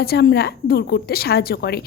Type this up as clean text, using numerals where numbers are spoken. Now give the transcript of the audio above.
চামড়া দূর করতে সাহায্য করে।